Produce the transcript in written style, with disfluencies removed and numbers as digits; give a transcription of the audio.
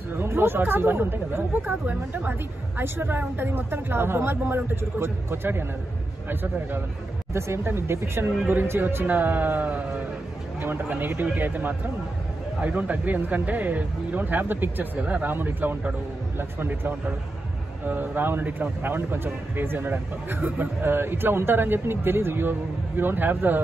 Room లో shorts ఇవన్నీ ఉంటాయి కదా. రోబో కాదు, ఏమంటాం అది, ఐశ్వర్య ఉంటది మొత్తం ఇట్లా బొమ్మలు బొమ్మలు ఉంటాయి చూడు కొంచెం. కొచ్చాటి అన్నది Aishwarya కాదనుకుంటా. At the same time depiction గురించి వచ్చిన ఏమంటారు నెగిటివిటీ అయితే మాత్రం I don't agree. ఎందుకంటే we don't have the pictures కదా. రాముడు ఇట్లా ఉంటాడు, లక్ష్మణుడు ఇట్లా ఉంటాడు, రావణుడు ఇట్లా ఉంటాడు. రావణుడు కొంచెం క్రేజీ ఉన్నాడు అనుకో, బట్ ఇట్లా ఉంటారని చెప్పి నీకు తెలియదు. You don't have the.